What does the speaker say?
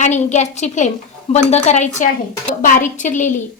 आणि गॅसची फ्लेम बंद करायची आहे. बारीक चिरलेली.